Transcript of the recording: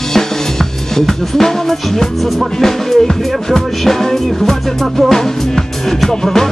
И все снова начнется с похмелья и крепкого чая. Не хватит на то, чтоб.